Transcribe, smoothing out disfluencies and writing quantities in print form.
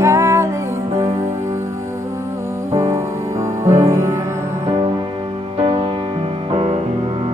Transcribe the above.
Hallelujah.